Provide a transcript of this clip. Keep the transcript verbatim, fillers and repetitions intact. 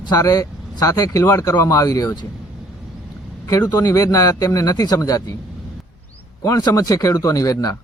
સારે સાથે ખિલવાડ કરવામાં આવી રહ્યો છે. ખેડૂતોની વેદના તેમને નથી સમજાતી. કોણ સમજશે ખેડૂતોની વેદના?